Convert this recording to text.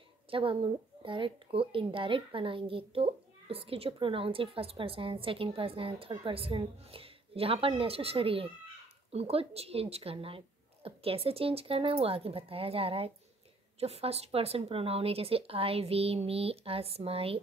जब हम डायरेक्ट को इनडायरेक्ट बनाएंगे तो उसके जो प्रोनाउंस है first person, second person, third person, जहाँ पर नेसेसरी है उनको चेंज करना है। अब कैसे चेंज करना है वो आगे बताया जा रहा है। जो first person pronoun है जैसे I, we, me, us, my।